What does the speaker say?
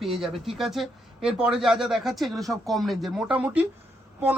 পেয়ে যাবে, ঠিক আছে? এরপরে যা যা দেখাচ্ছে এগুলো সব কম রেঞ্জের, মোটামুটি।